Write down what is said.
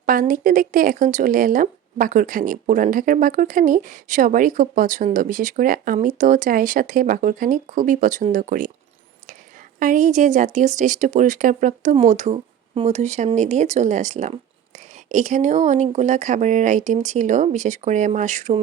পান দেখতে দেখতে এখন চলে এলাম বাকরখানি। পুরান ঢাকার বাকরখানি সবারই খুব পছন্দ, বিশেষ করে আমি তো চায়ের সাথে বাকরখানি খুবই পছন্দ করি। আর এই যে জাতীয় শ্রেষ্ঠ পুরস্কারপ্রাপ্ত মধুর সামনে দিয়ে চলে আসলাম। এখানেও অনেকগুলা খাবারের আইটেম ছিল, বিশেষ করে মাশরুম।